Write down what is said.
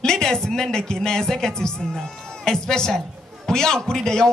Leaders nan da ke na executives nan especially, ku yi hankuri da yawan.